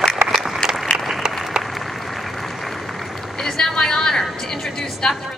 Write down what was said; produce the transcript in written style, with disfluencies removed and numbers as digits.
It is now my honor to introduce Dr.